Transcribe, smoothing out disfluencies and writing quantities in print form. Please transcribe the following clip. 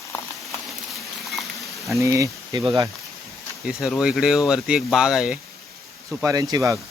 आणि हे बघा, हे सर्व इकडे वरती एक बाग आहे, सुपाऱ्यांची बाग.